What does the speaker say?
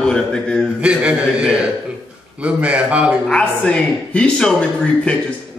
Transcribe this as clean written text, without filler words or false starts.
I think is. Yeah. Little man Hollywood. I seen, he showed me 3 pictures.